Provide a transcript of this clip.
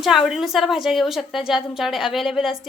तुमच्या आवडीनुसार भाज्या घेऊ शकता, ज्या तुमच्याकडे अवेलेबल असतील.